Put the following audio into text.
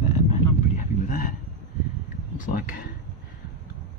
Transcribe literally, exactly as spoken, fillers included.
That, man, I'm pretty happy with that. Looks like.